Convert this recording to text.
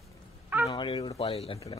వాడు కూడా పాలు అంటాడు.